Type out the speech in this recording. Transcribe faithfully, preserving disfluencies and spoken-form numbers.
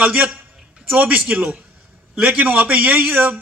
दिया चौबीस किलो, लेकिन वहाँ पे यही।